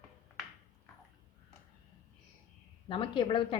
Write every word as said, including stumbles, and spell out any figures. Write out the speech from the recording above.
நமக்கு எவ்வளவு தண்ணி.